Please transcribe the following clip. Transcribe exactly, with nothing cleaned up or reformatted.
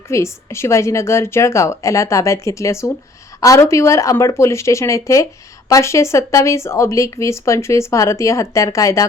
एकवीस, शिवाजीनगर, जळगाव याला ताब्यात घेतले असून आरोपीवर अंबड पोलीस स्टेशन येथे पाचशे सत्तावीस ऑब्लिक वीस पंचवीस भारतीय हत्यार कायदा.